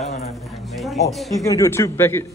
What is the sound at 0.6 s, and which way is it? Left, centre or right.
Speech, centre.